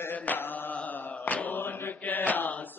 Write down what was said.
ना। खून के आंसू।